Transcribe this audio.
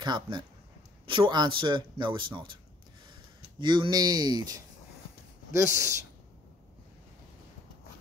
Cabinet? Short answer, no, it's not. You need this.